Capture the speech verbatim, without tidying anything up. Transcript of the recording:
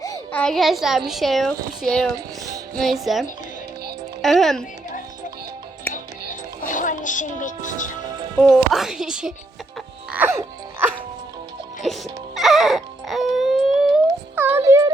Arkadaşlar bir şey yok, bir şey yok. Neyse. Ahem. Anne seni bekleyeceğim. O Ayşe. Ağlıyorum.